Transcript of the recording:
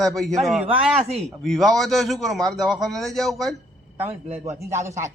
પૈસા. પણ વિવાહ આયા છે. વિવાહ હોય તો શું કરું? મારે દવાખાને લઈ જવું કઈ? તમે ગોધીને જાજો.